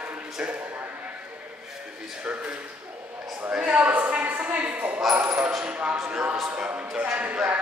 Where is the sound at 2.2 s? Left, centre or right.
Right.